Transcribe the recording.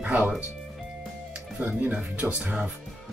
Palette than, you know, if you just have